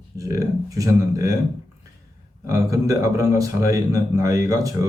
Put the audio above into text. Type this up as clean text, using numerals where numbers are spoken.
이제 주셨는데, 그런데 아브라함과 사라의 나이가.